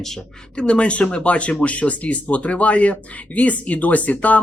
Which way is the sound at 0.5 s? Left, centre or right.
Left.